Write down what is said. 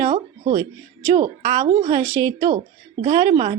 ન હોય. જો આવું હશે તો ઘરમાં.